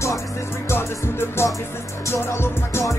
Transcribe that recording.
Carcasses, regardless who their carcass is. Blood all over my car.